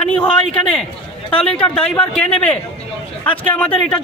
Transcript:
হয় এখানে, তাহলে এটার দায়ভার কে নেবে? আজকে আমাদের এটা।